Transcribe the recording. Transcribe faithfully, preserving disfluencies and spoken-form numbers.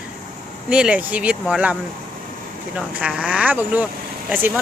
นี่แหละชีวิตหมอลำ พี่น้องขาเบิ่งดูกสิมา